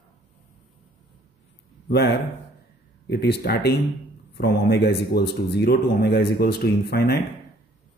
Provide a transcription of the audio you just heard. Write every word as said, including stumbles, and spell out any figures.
Where it is starting from omega is equals to zero to omega is equals to infinite.